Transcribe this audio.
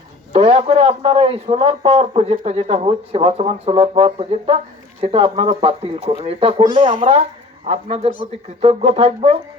দয়া করে আপনারা এই সোলার পাওয়ার প্রজেক্টটা যেটা হচ্ছে, ভাসমান সোলার পাওয়ার প্রজেক্টটা, সেটা আপনারা বাতিল করুন। এটা করলে আমরা আপনাদের প্রতি কৃতজ্ঞ থাকবো।